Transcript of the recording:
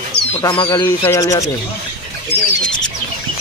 Pertama kali saya lihat nih.